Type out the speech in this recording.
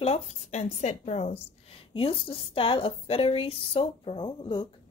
Fluffed and set brows. Used to style a feathery soap brow look.